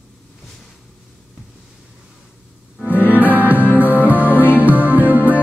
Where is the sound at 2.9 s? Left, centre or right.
Right.